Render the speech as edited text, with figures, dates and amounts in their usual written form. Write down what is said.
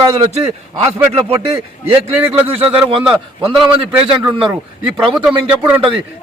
వ్యాధులు వచ్చి హాస్పిటల్ పొట్టి ఏ క్లినిక్లో చూసినా సరే వందల మంది పేషెంట్లు ఉన్నారు. ఈ ప్రభుత్వం ఇంకెప్పుడు ఉంటుంది?